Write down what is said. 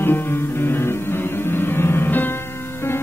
(no speech)